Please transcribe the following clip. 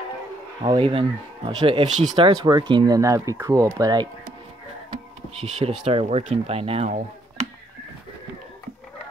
I'll show you. If she starts working, then that'd be cool, but she should have started working by now.